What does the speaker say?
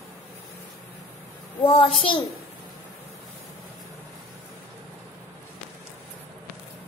Washing.